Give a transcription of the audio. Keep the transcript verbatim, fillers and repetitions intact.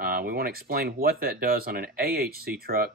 Uh, we want to explain what that does on an A H C truck.